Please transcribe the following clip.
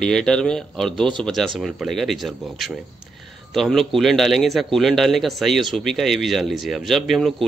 Radiator में और 250 ml पड़ेगा रिजर्व बॉक्स में। तो हम लोग कूलेंट डालेंगे। इसका कूलेंट डालने का सही SOP का ये भी जान लीजिए आप। जब भी हम लोग।